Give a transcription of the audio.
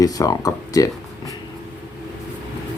2กับ 7